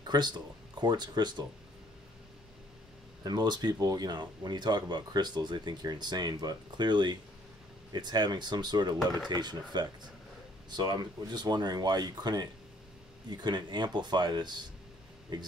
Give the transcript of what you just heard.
Crystal, quartz crystal. And most people, you know, when you talk about crystals, they think you're insane, but clearly it's having some sort of levitation effect. So I'm just wondering why you couldn't amplify this.